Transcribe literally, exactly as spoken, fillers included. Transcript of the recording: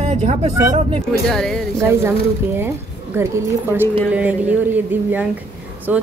जहाँ पे सौरभ ने जा रहे हैं। गाइस हम रुके हैं घर के लिए फास्ट फूड लेने के लिए और ये दिव्यांग सोच।